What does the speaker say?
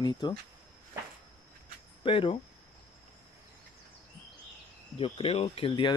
Bonito. Pero yo creo que el día